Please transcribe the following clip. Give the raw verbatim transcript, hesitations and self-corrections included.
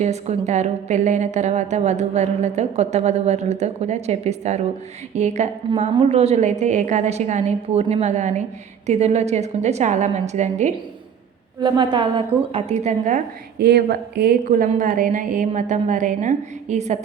చేసుకుంటారు. పెళ్ళైన తర్వాత వధూవరులతో, కొత్త వధూవరులతో కూడా చేపిస్తారు. ఏక మామూలు రోజులైతే ఏకాదశి కానీ పూర్ణిమ కానీ తిథుల్లో చేసుకుంటే చాలా మంచిదండి. కుల మతాలకు అతీతంగా ఏ ఏ కులం వారైనా, ఏ మతం వారైనా ఈ సత్య.